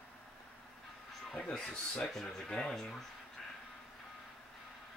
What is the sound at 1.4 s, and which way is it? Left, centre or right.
Speech, centre.